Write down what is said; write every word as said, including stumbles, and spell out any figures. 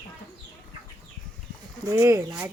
เด้หลาย.